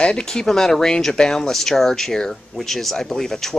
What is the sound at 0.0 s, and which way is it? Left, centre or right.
Speech, centre.